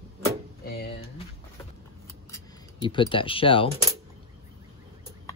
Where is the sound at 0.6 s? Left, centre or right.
Left.